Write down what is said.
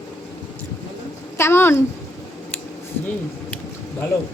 কেমন? ভালো।